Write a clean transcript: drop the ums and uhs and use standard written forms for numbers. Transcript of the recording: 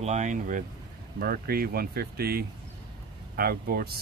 Line with Mercury 150 outboard.